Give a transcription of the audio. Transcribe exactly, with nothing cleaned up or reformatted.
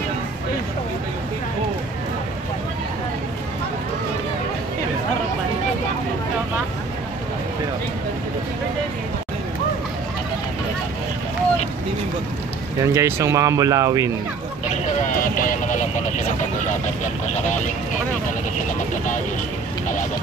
Yan guys yung mga mulawin.